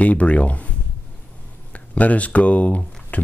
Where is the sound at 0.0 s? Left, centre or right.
Left.